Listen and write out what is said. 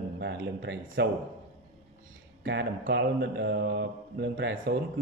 បាទលិង្គព្រះឥសូរការតម្កល់លិង្គព្រះឥសូរ។